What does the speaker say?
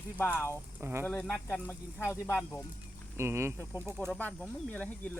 พี่บ่าว อ่าฮะ ก็เลยนัดกันมากินข้าวที่บ้านผม อือฮึ แต่ผมปรากฏว่าบ้านผมไม่มีอะไรให้กินเลย